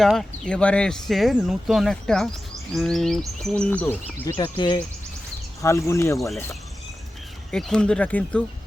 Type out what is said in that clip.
এবারে এসছে নূতন একটা কুন্দ, যেটাকে ফাল্গুনিয়া বলে। এই কুন্দটা কিন্তু